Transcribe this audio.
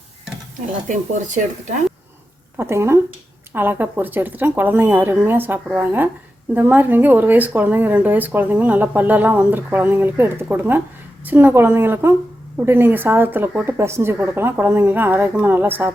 எல்லாத்தையும் பொரித்து எடுத்துட்டேன். பார்த்திங்கன்னா அழகாக பொரித்து எடுத்துட்டேன். குழந்தைங்க அருமையாக சாப்பிடுவாங்க. இந்த மாதிரி நீங்கள் 1 வயசு குழந்தைங்க, 2 வயசு குழந்தைங்க, நல்லா பல்லெல்லாம் வந்துருக்கு குழந்தைங்களுக்கு எடுத்து கொடுங்க. சின்ன குழந்தைங்களுக்கும் இப்படி நீங்கள் சாதத்தில் போட்டு பிசைஞ்சு கொடுக்கலாம். குழந்தைங்களுக்கும் ஆரோக்கியமாக நல்லா சாப்பிடுவாங்க.